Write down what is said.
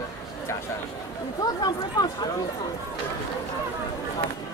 假山。你桌子上不是放茶具的吗？